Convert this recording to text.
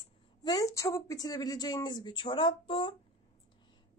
Ve çabuk bitirebileceğiniz bir çorap bu.